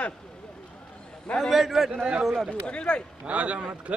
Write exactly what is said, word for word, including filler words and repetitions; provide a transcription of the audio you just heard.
Wait wait, नहीं role अभी हुआ। सुनील भाई। राजा मत कर।